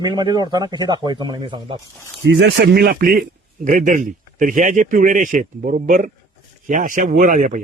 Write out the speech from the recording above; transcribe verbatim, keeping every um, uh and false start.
मिलमध्ये जोडताना कसे दाखवायचं मला मी सांगता. ही जर सबमिल आपली गृहीत धरली तर ह्या जे पिवळ्या रेषा आहेत, बरोबर ह्या अशा वर आल्या पाहिजे.